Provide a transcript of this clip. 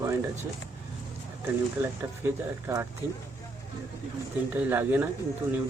Point আছে, একটা neutral, একটা ফেজ আর একটা আর্থিং। আর্থিংটাই লাগে না, কিন্তু।